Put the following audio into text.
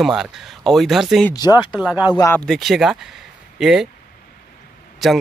मार्ग। और इधर से ही जस्ट लगा हुआ आप देखिएगा ये।